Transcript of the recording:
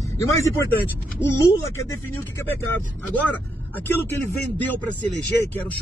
E o mais importante, o Lula quer definir o que é pecado. Agora, aquilo que ele vendeu para se eleger, que era o